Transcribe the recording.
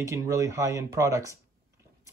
Making really high-end products.